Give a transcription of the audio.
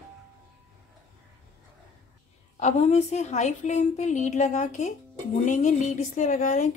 अब हम इसे हाई फ्लेम पे लीड लगा के भुनेंगे। लीड इसलिए लगा रहे हैं।